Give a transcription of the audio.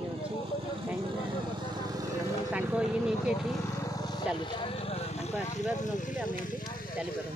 ଅଛି, କାହିଁକିନା ଆମେ ତାଙ୍କ ଇଏ ନେଇକି ଏଠି ଚାଲୁଛୁ। ତାଙ୍କ ଆଶୀର୍ବାଦ ନଥିଲେ ଆମେ ଏଠି ଚାଲିପାରନ୍ତୁ।